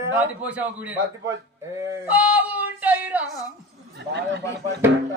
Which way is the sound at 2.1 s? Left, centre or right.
Centre.